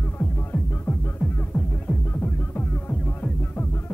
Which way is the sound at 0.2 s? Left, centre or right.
Left.